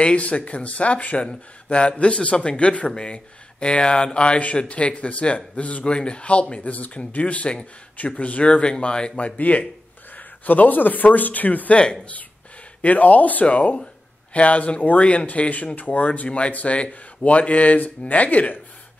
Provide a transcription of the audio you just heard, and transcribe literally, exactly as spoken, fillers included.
Basic conception that this is something good for me and I should take this in. This is going to help me. This is conducing to preserving my, my being. So those are the first two things. It also has an orientation towards, you might say, what is negative.